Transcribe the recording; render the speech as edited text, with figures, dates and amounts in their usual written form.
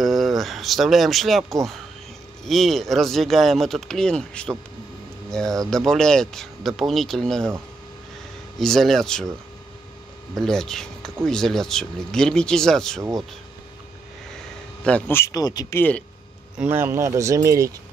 Вставляем шляпку и раздвигаем этот клин, чтобы добавляет дополнительную изоляцию. Блять, какую изоляцию, блядь? Герметизацию, вот. Так, ну что, теперь нам надо замерить.